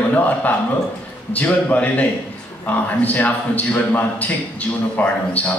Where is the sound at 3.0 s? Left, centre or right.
Centre.